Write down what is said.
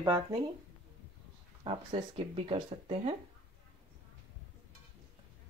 बात नहीं, आप इसे स्किप भी कर सकते हैं।